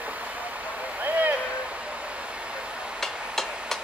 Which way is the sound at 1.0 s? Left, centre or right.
Right.